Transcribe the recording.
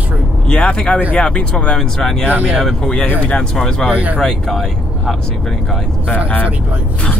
Yeah, I think Owen. Yeah, I've been to one with Owen's round. Yeah, I mean Owen Paul. Yeah, he'll be down tomorrow as well. Great guy, absolutely brilliant guy. But funny bloke.